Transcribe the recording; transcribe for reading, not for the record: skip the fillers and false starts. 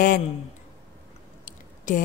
Den.